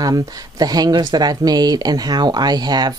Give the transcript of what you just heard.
the hangers that I've made and how I have